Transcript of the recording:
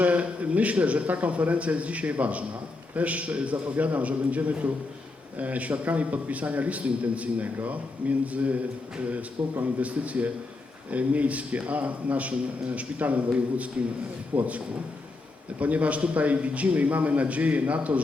Myślę, że ta konferencja jest dzisiaj ważna. Też zapowiadam, że będziemy tu świadkami podpisania listu intencyjnego między spółką Inwestycje Miejskie a naszym Szpitalem Wojewódzkim w Płocku, ponieważ tutaj widzimy i mamy nadzieję na to,